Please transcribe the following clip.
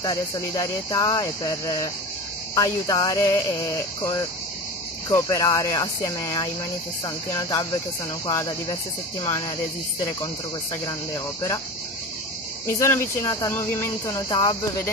Dare solidarietà e per aiutare e cooperare assieme ai manifestanti NoTav che sono qua da diverse settimane a resistere contro questa grande opera. Mi sono avvicinata al movimento NoTav.